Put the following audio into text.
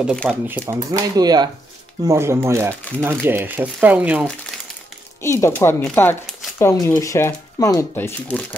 Dokładnie się tam znajduje. Może moje nadzieje się spełnią. I dokładnie tak, spełniły się. Mamy tutaj figurkę.